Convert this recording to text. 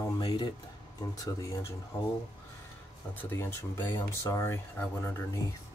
Made it into the engine hole, into the engine bay, I'm sorry. I went underneath.